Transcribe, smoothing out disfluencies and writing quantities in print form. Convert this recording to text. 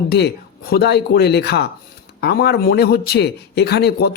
মধ্যে খোদাই করে লেখা। আমার মনে হচ্ছে এখানে কত।